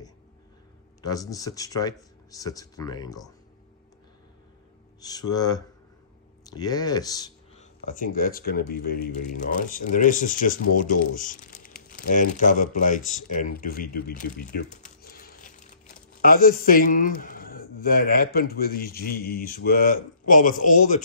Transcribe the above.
Doesn't sit straight, sits at an angle. So, yes, I think that's going to be very, very nice. And the rest is just more doors and cover plates and doobie doobie doobie doop. Other thing that happened with these GEs were, well, with all the